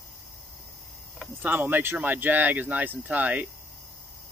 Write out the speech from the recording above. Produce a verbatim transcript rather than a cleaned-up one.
This time I'll make sure my jag is nice and tight.